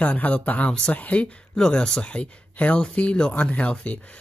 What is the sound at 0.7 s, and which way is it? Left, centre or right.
Speech, centre.